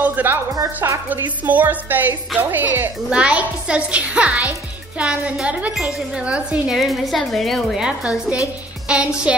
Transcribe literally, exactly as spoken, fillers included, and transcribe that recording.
Close it out with her chocolatey s'mores face. Go ahead. Like, subscribe, turn on the notification bell so you never miss a video we are posting, and share.